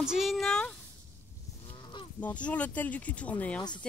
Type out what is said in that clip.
Bon, toujours l'hôtel du cul tourné, hein. C'était